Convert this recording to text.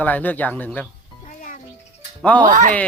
อะไรเลือกอย่างหนึ่งแล้ว โอเค